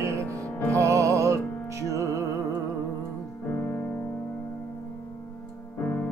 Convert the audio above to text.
Departure.